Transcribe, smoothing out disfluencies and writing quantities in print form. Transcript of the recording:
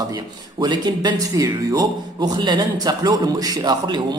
ولكن بانت فيه عيوب وخلانا ننتقلوا لمؤشر آخر اللي هو.